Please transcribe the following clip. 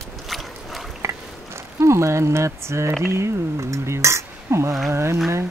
मन चरी उड्यो मन।